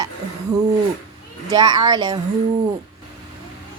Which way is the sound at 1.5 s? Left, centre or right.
Centre.